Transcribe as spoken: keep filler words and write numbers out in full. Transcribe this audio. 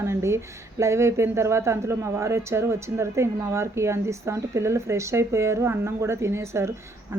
అండి. లైవ్ అయిపోయిన తర్వాత అంతలో మా వారు వచ్చారు. వచ్చిన తర్వాత ఇంక మా వారికి అందిస్తా ఉంటే పిల్లలు ఫ్రెష్ అయిపోయారు, అన్నం కూడా తినేశారు.